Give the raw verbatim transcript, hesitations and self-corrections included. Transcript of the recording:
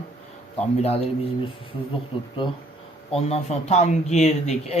Lan birader bizi bir susuzluk tuttu. Ondan sonra tam girdik.